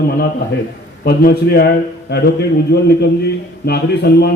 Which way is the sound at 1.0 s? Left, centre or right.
Left.